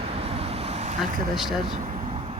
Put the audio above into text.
Arkadaşlar.